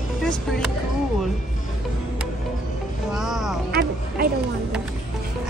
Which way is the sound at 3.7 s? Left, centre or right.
Right.